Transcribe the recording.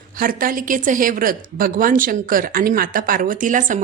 हरतालिकेचं हे व्रत भगवान शंकर आणि माता पार्वतीला.